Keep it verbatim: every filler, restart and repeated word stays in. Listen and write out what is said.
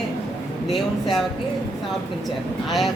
దేవుని సేవకి సమర్పించారు. ఆయా.